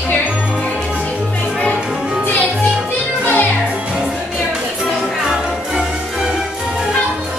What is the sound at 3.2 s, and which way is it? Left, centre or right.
Music, left.